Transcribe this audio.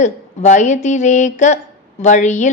வயதிரேக வழியில்.